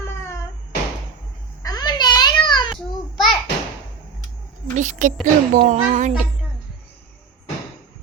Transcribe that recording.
అమ్మ, నేను సూపర్. బిస్కెట్లు బాగుంది.